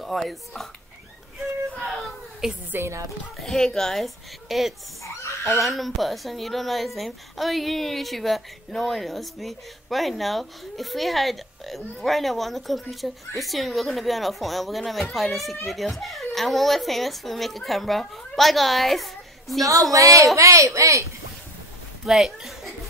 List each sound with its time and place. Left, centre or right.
0.0 s a woman's voice: centre
2.4 s a woman's voice: centre
3.3 s a woman's voice: centre
5.0 s a sound: left
5.6 s a woman's voice: centre
19.6 s a woman's voice: right
22.0 s a child's voice: centre